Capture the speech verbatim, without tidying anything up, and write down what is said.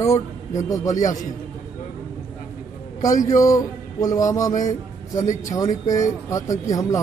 Road जनपद बलिया से कल जो पुलवामा में सैनिक छावनी पे आतंकी हमला।